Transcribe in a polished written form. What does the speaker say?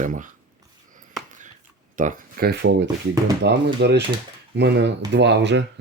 Так, кайфові такі гандами. До речі, в мене два вже.